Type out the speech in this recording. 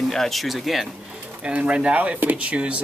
Choose again. And right now, if we choose